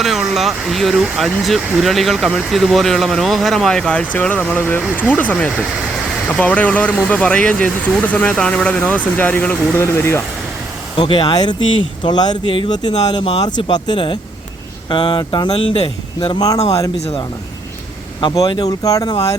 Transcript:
പോലെയുള്ള ഈ ഒരു 5 ഉരളികൾ കമിഴ്ത്തിയതുപോലെയുള്ള മനോഹരമായ കാഴ്ചകൾ നമ്മൾ ചൂട് സമയത്ത്, അപ്പോൾ അവിടെയുള്ളവർ മുമ്പ് പറയുകയും ചെയ്തു, ചൂട് സമയത്താണ് ഇവിടെ വിനോദസഞ്ചാരികൾ കൂടുതൽ വരിക. ഓക്കെ, 1974 മാർച്ച് 10-ന് ടണലിന്റെ നിർമ്മാണം ആരംഭിച്ചതാണ്. അപ്പോൾ അതിന്റെ ഉദ്ഘാടനം.